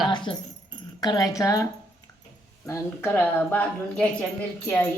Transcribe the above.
असं करायचा आणि करा, भाजून घ्यायच्या मिरच्या.